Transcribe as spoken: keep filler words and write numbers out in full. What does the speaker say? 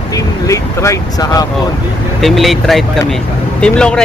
Team late ride sa hapon. Team late ride kami. Team long ride.